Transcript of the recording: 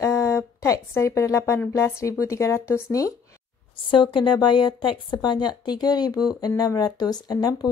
tax daripada 18,300 ni. So, kena bayar tax sebanyak 3,660.